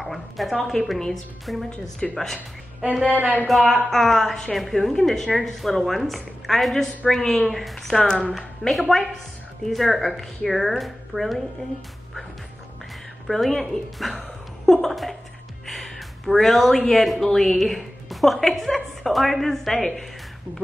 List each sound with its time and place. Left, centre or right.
0.0 s a woman's voice: centre
3.1 s speech: right
3.4 s a woman's voice: centre
7.1 s speech: centre
7.4 s a woman's voice: centre
8.0 s speech: centre
8.4 s a woman's voice: centre
13.3 s a woman's voice: centre